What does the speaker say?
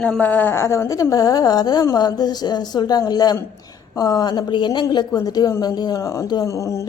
நம்ம அதை வந்து நம்ம அதை நம்ம வந்து சொல்கிறாங்கல்ல, நம்முடைய எண்ணங்களுக்கு வந்துட்டு நம்ம வந்து வந்து.